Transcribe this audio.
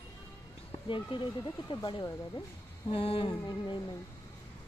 देखते देखते तो कितने बड़े हो गए। नहीं नहीं नहीं।